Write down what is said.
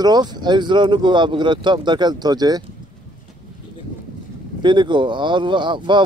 Zirov, ev zirov niku bigire tam derket tacê. Pîniko. Va.